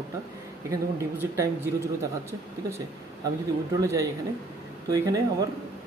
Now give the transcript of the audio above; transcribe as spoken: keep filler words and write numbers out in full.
এখানে দেখুন deposit time zero zero দেখাচ্ছে, ঠিক আছে। আমি যদি উইথড্রলে যাই এখানে, তো এখানে আমার।